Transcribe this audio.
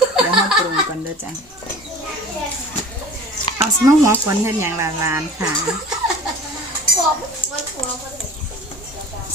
เดี๋ยวเราปรุงก่อนเด้อจ้ะ เอาสมหัวขวัญเฮ็ดหยังล่ะหลานค่ะ